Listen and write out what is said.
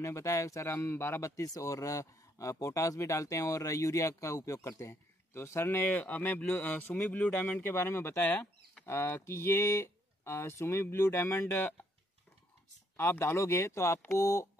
हमने बताया सर हम 12-32 और पोटास भी डालते हैं और यूरिया का उपयोग करते हैं। तो सर ने हमें सुमी ब्लू डायमंड के बारे में बताया कि ये सुमी ब्लू डायमंड आप डालोगे तो आपको